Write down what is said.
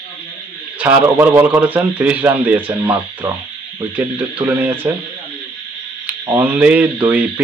4 over বল করেছেন, 30 run দিয়েছেন মাত্র, উইকেট তুলে নিয়েছে অনলি 2।